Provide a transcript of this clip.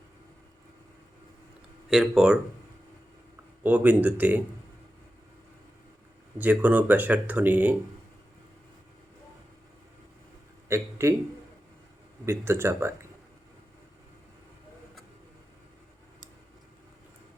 এরপর ও বিন্দুতে যে কোনো ব্যাসার্ধ নিয়ে একটি বৃত্তচাপ আঁকি।